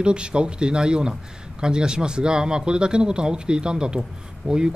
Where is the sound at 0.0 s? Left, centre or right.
Centre.